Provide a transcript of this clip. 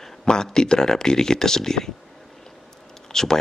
Mati terhadap diri kita sendiri. Supaya